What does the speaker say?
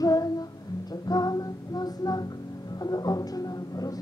Czekamy na znak, aby oczy nam.